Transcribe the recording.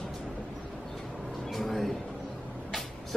Right.